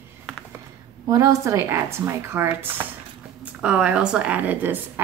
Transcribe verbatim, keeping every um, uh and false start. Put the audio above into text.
What else did I add to my cart? Oh, I also added this.